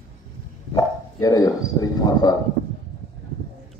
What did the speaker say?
Jërëjëf Sëriñ Mor Fall.